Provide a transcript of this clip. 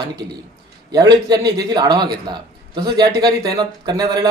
पाहणी केली. यावेळी त्यांनी तेथील आढावा घेतला. तसंच या ठिकाणी तैनात करण्यात आलेला.